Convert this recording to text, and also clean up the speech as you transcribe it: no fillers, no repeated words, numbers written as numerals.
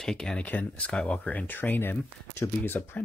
Take Anakin Skywalker and train him to be his apprentice.